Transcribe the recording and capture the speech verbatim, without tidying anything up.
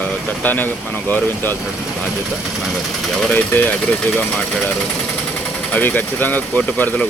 చట్టాన్ని మనం గౌరవించాల్సినటువంటి బాధ్యత మన మీద. ఎవరైతే అగ్రెసివ్గా మాట్లాడారో అవి ఖచ్చితంగా కోర్టు పరిధిలో.